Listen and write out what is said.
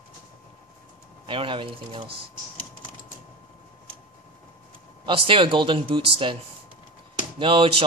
I don't have anything else. I'll stay with golden boots then. No.